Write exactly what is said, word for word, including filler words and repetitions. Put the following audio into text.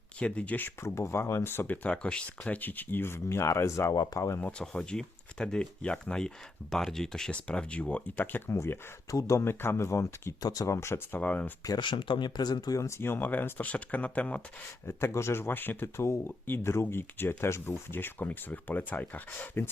Kiedy gdzieś próbowałem sobie to jakoś sklecić i w miarę załapałem, o co chodzi, wtedy jak najbardziej to się sprawdziło. I tak jak mówię, tu domykamy wątki, to co Wam przedstawiałem w pierwszym tomie, prezentując i omawiając troszeczkę na temat tegożeż właśnie tytułu, i drugi, gdzie też był gdzieś w komiksowych polecajkach. Więc